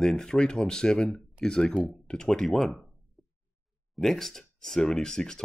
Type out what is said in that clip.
Then 3 times 7 is equal to 21. Next, 76